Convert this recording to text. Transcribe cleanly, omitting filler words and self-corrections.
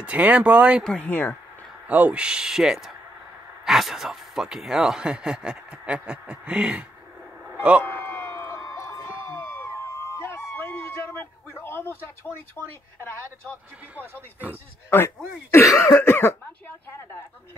Tan boy from here. Oh shit. That's the fucking hell. Oh. Yes, ladies and gentlemen, we are almost at 2020, and I had to talk to two people. I saw these faces. Where are you? Montreal, Canada.